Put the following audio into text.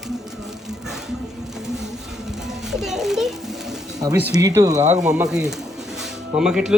అవి స్వీటు. ఆగు, మమ్మకి ఎట్లు.